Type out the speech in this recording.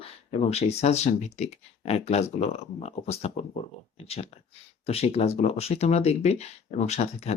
এবং সেই সাজেশন ভিত্তিক ক্লাসগুলো উপস্থাপন করব ইনশাল্লাহ। তো সেই ক্লাসগুলো অবশ্যই তোমরা দেখবে এবং সাথে থাকবে।